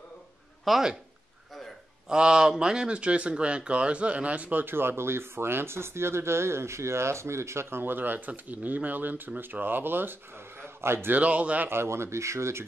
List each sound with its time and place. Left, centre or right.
0.7 s speech: centre
2.0 s speech: centre; by 7.6 s right
7.7 s speech: right
10.6 s a sound: right
11.1 s speech: right
11.6 s speech: right